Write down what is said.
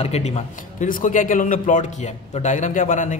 Market demand. फिर इसको क्या किया लोगों ने प्लॉट किया है, तो डायग्राम क्या बनाने।